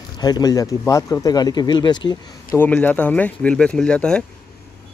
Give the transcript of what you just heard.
Height मिल जाती है। बात करते हैं गाड़ी के व्हील बेस की, तो वो मिल जाता है हमें, व्हील बेस मिल जाता है।